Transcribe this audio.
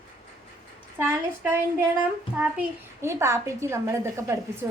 Channel ഇഷ്ടമായി എന്ത് ചെയ്യണം? പാപ്പി, ഈ പാപ്പിക്ക് നമ്മളിതൊക്കെ പഠിപ്പിച്ചു.